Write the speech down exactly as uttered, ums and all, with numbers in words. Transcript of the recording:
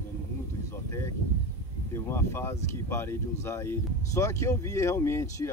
Muito Risotec. Teve uma fase que parei de usar ele. Só que eu vi realmente.